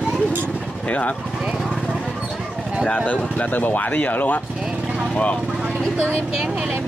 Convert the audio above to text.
Hiểu hả? Là từ bà ngoại tới giờ luôn á. Wow. Nước tương em chan hay là em?